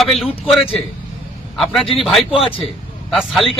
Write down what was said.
লুট করেছে, আপনার যিনি ভাইপো আছে তার শালিকা।